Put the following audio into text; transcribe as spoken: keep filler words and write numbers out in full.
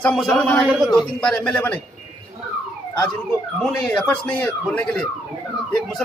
सब मुसलमान आकर को दो तीन बार M L A बने। आज इनको मुंह नहीं है, एफर्ट्स नहीं है बोलने के लिए। एक मुसलमान।